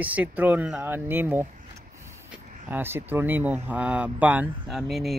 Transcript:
Citroen Nemo, Citroen Nemo van, mini.